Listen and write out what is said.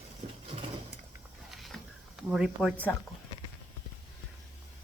Mo report sa ako.